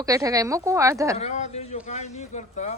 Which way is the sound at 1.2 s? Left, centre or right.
Left.